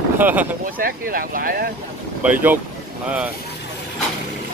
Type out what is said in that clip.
Mua xác chứ làm lại á. 70. À.